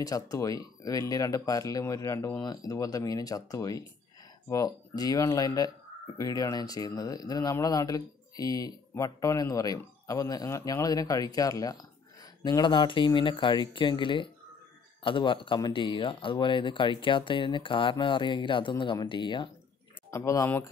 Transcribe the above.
ചത്തുപോയി. വലിയ രണ്ട് പരലും ഒരു 2-3 ഇതുപോലത്തെ മീനും ചത്തുപോയി. അപ്പോൾ ജീവനുള്ളതിന്റെ വീഡിയോ ആണ് ഞാൻ ചെയ്യുന്നത്. ഇതിന് നമ്മുടെ നാട്ടിൽ ഈ വട്ടോൻ എന്ന് പറയും. അപ്പോൾ ഞങ്ങളിതിനെ കഴിക്കാറില്ല. നിങ്ങളുടെ നാട്ടിൽ ഈ മീനെ കഴിക്കുമെങ്കിൽ അത് കമൻറ്റ് ചെയ്യുക. അതുപോലെ ഇത് കഴിക്കാത്തതിന് കാരണം അറിയുമെങ്കിൽ അതൊന്ന് കമൻറ്റ് ചെയ്യുക. അപ്പോൾ നമുക്ക്.